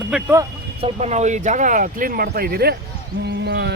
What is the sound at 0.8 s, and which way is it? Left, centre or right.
Speech, right.